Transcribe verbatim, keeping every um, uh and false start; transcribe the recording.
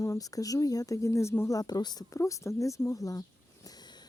Вам скажу, я тоді не змогла, просто, просто не змогла.